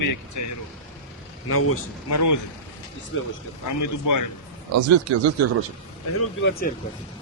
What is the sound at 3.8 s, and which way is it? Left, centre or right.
Speech, left.